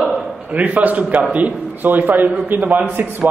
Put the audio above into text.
Refers to Gati. So if I look in the 161.